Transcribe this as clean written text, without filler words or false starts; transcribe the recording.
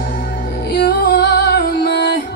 You are my.